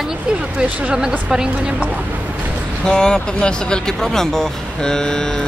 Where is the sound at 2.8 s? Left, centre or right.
Centre.